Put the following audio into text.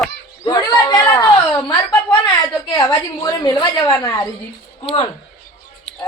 થોડી વાર પહેલા તો મારા પર ફોન આવ્યો હતો કે હવાજી મોરે મેલવા જવાના હરીજી. કોણ?